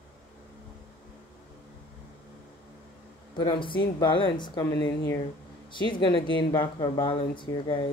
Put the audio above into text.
But I'm seeing balance coming in here. She's going to gain back her balance here, guys.